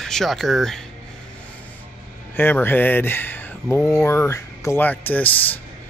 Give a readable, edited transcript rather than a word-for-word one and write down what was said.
Shocker, Hammerhead, more Galactus.